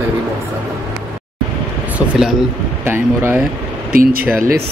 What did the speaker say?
लग रही है बहुत ज़्यादा। सो फ़िलहाल टाइम हो रहा है 3:46।